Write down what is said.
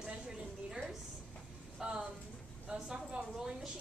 Measured in meters. A soccer ball rolling machine.